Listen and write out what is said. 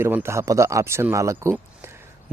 ಇರುವಂತಹ ಪದ ಆಪ್ಷನ್ 4.